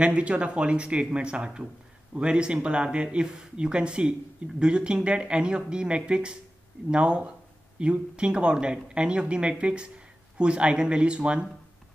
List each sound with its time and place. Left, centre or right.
0.0 s speech: right